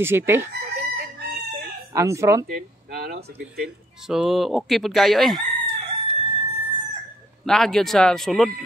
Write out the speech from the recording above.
City ang front. Na ano, 17. So okay pud kayo eh. Naa gyud sa sulod.